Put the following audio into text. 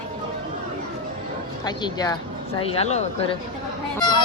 થાકી ગયા, જઈ હાલો હવે ઘરે.